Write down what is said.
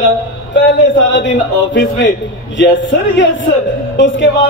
पहले सारा दिन ऑफिस में yes sir yes sir, उसके बाद।